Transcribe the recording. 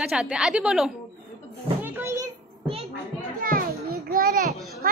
चाहते हैं। आदि बोलो। देखो ये क्या है, ये घर है।